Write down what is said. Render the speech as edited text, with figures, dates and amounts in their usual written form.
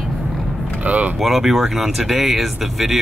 Oh, what I'll be working on today is the video.